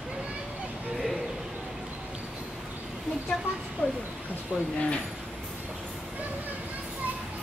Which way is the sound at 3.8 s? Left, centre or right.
Left.